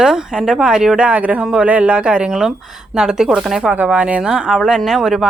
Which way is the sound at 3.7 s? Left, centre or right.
Right.